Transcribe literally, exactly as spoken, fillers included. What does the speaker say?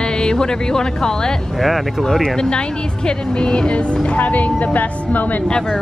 Whatever you want to call it. Yeah, Nickelodeon. The nineties kid in me is having the best moment ever.